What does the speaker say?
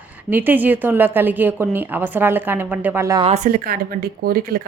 నిత్య జీవితంలో కలిగే కొన్ని అవసరాలు కానివ్వండి, వాళ్ళ ఆశలు కానివ్వండి, కోరికలు.